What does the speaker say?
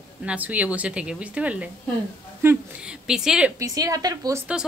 না শুয়ে বসে থেকে, বুঝতে পারলে? পিসির হাতের পোস্ত।